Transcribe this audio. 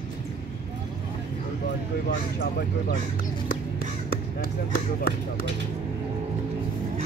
कोई बात नहीं, कोई बात नहीं, शाबाश, कोई बात नहीं, नेक्स्ट टाइम से कोई बात नहीं, शाबाश।